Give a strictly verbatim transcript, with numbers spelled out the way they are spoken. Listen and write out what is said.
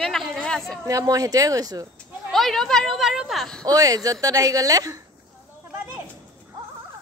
নাহিলেহে আছে। মই সেইটোৱে কৈছো। ঐ, ৰ'বা ৰ'বা ৰ'বা। ঐ, য'ত ত'ত আহি গ'লে।